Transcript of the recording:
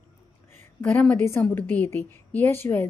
घरामध्ये समृद्धी येते. याशिवाय.